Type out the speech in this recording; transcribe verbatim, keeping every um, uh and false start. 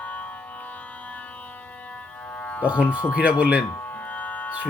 তখন সখীরা বললেন, শ্রী।